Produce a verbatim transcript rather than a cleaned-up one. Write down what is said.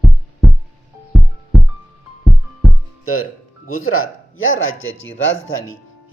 तर गुजरात या राज्याची राजधानी.